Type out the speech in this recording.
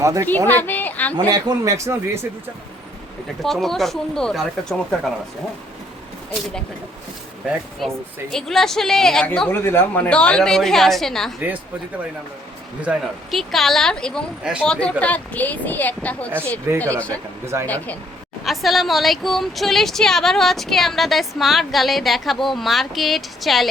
আমাদের অনেক কিভাবে আনতে মানে এখন ম্যাক্সিমাম ড্রেসে দু চার, এটা একটা কত সুন্দর। চমৎকার, এটা আরেকটা চমৎকার কালার আছে, হ্যাঁ। এই যে দেখেন। Back front same. এগুলো আসলে একদম আমি আগে বলে দিলাম, মানে ভাইরাল হয়ে দল বেঁধে যায়, আসে না। ড্রেস দিতে পারি না আমরা। ডিজাইনার। কি কালার এবং Ash grey কতটা গ্লেজি একটা হচ্ছে Ash grey colour collection। দেখেন, ডিজাইনার। দেখেন। আসসালামু আলাইকুম, চলে এসেছি আবারও। আজকে আমরা the smart গালে দেখাবো মার্কেট চ্যালেঞ্জ।